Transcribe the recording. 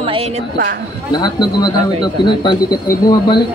Mainit pa. Lahat ng gumagamit ng Pinoy Panticket ay bumabalik.